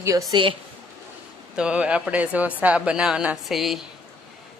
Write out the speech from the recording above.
ગયો છે. તો હવે આપણે જો ચા બનાવવાના છે.